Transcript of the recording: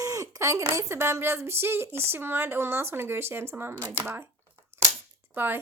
Kanka neyse, ben biraz bir şey işim var da ondan sonra görüşelim, tamam mı? Hadi bye. Bye.